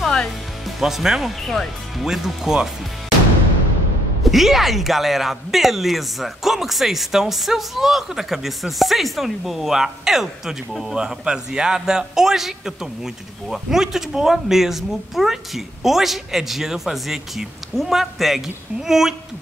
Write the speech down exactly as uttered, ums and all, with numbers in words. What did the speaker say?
Pode. Posso mesmo? Pode. O Edu Koff. E aí, galera, beleza? Como que vocês estão? Seus loucos da cabeça, vocês estão de boa? Eu tô de boa, rapaziada. Hoje eu tô muito de boa, muito de boa mesmo, porque hoje é dia de eu fazer aqui uma tag muito,